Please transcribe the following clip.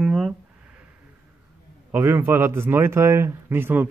Auf jeden Fall hat das Neuteil nicht 100.